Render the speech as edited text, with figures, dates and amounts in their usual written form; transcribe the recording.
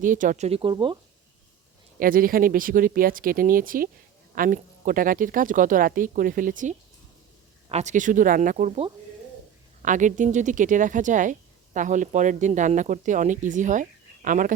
দিয়ে চচ্চড়ি করব। এজের এখানে বেশি করে পেঁয়াজ কেটে নিয়েছি। আমি কোটাকাটির কাজ গত রাতেই করে ফেলেছি, আজকে শুধু রান্না করব। আগের দিন যদি কেটে রাখা যায় তাহলে পরের দিন রান্না করতে অনেক ইজি হয়। আমার কাছে।